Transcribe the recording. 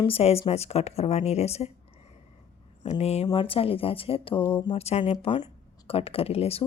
સાઇઝમાં જ કટ કરવાની રહેશે. અને મરચાં લીધા છે તો મરચાંને પણ કટ કરી લેશું.